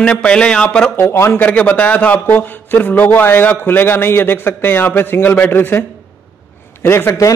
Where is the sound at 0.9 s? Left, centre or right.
Left.